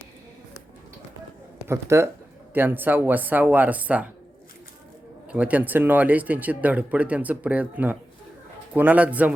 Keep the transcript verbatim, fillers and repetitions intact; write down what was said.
फक्त त्यांचा वसा वारसा किंवा त्यांचं नॉलेज, त्यांची धडपड, त्यांचं प्रयत्न कोणाला जम.